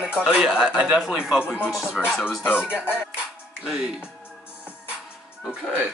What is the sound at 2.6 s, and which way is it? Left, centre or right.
Speech, centre.